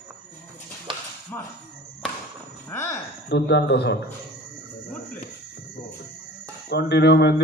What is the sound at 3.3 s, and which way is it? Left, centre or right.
Speech, left.